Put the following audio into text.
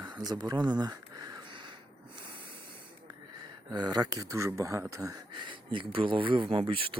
Заборонено. Раків дуже багато. Якби ловив, мабуть, штук.